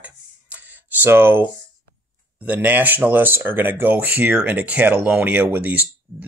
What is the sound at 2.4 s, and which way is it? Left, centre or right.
Speech, right.